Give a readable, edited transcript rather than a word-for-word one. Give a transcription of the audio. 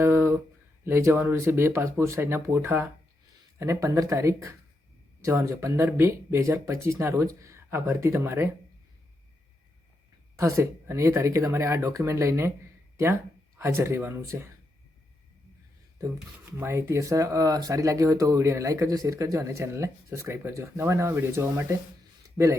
લઈ જવાનું રહેશે, બે પાસપોર્ટ સાઇઝના ફોટા અને 15 તારીખ જવાનું છે. 15/2/2025ના રોજ આ ભરતી તમારે થશે અને એ તારીખે તમારે આ ડોક્યુમેન્ટ લઈને ત્યાં હાજર રહેવાનું છે. તો માહિતી સારી લાગી હોય તો વિડીયોને લાઇક કરજો, શેર કરજો અને ચેનલને સબસ્ક્રાઈબ કરજો. નવા નવા વિડીયો જોવા માટે બેલ.